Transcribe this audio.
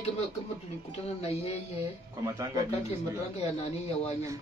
Kama tulikutana na yeye Kwa matanga juzi sijui. wakati Matanga ya nani, ya Wanyama.